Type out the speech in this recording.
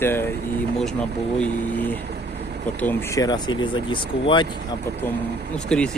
І можна було її потім ще раз или задискувати, а потім, ну, скоріше.